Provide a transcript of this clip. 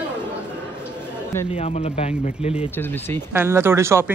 Finally आम्हाला bank भेटलेली HSBC. यांना थोडी शॉपिंग.